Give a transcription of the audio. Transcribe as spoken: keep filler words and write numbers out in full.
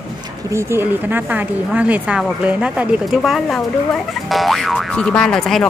พี่พี่ที่เอลีก็หน้าตาดีมากเลยจ้าบอกเลยหน้าตาดีกว่าที่บ้านเราด้วย พี่ที่บ้านเราจะให้เรา